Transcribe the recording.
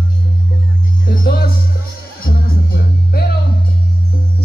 De todas formas se pueden, pero.